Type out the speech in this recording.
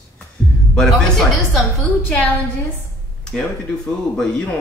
But if it's like, Or we could do some food challenges. Yeah, we could do food, but you don't.